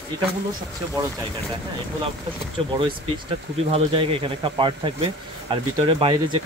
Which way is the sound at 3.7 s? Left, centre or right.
Right.